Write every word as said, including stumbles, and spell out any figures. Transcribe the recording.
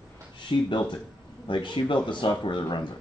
She built it. Like, she built the software that runs it.